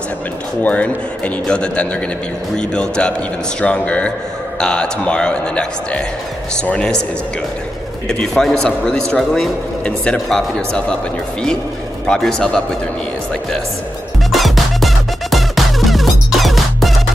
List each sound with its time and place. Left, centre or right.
0.6 s speech: left
8.1 s speech: centre
12.2 s speech: centre
14.3 s music: centre